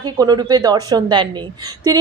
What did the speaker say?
কোনোরূপে দর্শন দেননি। তিনি।